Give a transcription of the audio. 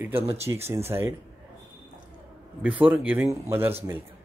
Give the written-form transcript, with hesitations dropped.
It on the cheeks inside before giving mother's milk.